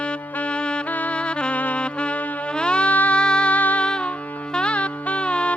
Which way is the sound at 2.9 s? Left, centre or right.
Left.